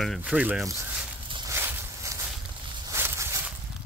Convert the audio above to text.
In tree limbs.